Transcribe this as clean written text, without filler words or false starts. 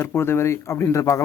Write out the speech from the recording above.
தற்பொழுது வரை அப்படின்ற பார்க்கலாம்.